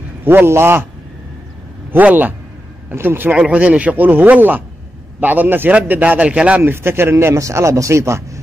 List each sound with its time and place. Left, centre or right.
0.2 s a man's voice: right
1.9 s a man's voice: right
3.3 s a man's voice: centre
6.6 s speech: right